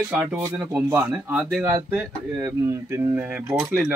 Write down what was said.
കാട്ടുപോത്തിന്റെ കൊമ്പാണ്. ആദ്യകാലത്ത് പിന്നെ ബോട്ടിലില്ല.